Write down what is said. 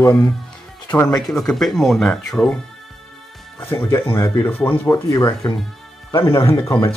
To try and make it look a bit more natural. I think we're getting there, beautiful ones. What do you reckon? Let me know in the comments.